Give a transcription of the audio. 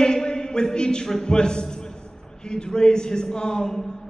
With each request, he'd raise his arm.